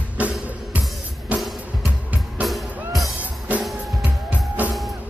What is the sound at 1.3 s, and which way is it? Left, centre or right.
Music, centre.